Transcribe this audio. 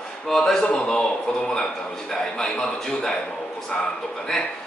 私どもの子供なんかの時代、今の10代のお子さんとかね。